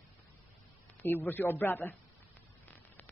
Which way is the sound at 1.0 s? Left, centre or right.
Left.